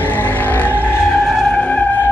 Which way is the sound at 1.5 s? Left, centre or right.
Centre.